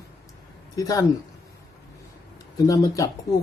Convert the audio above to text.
ที่ท่าน จะนำมาจับคู่